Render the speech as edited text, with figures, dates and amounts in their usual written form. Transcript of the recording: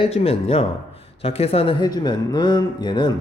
해주면요. 자, 계산을 해주면은 얘는